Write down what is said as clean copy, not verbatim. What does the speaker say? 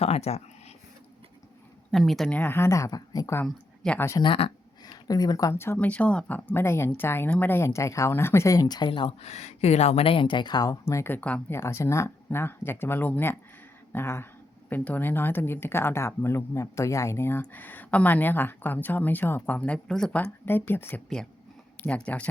เขาอาจจะ มันมีตัวเนี้ยค่ะห้าดาบอะไอ้ความอยากเอาชนะอะ เรื่องนี้เป็นความชอบไม่ชอบอะไม่ได้อย่างใจนะไม่ได้อย่างใจเขานะ ไม่ใช่อย่างใจเรา คือเราไม่ได้อย่างใจเขามันเกิดความอยากเอาชนะนะอยากจะมารุมเนี่ย นะคะ เป็นตัวน้อยๆตัวนี้ก็เอาดาบมารุมแบบตัวใหญ่เนี่ยนะประมาณนี้ค่ะ ความชอบไม่ชอบความได้รู้สึกว่าได้เปรียบเสียเปรียบ อยากจะเอาช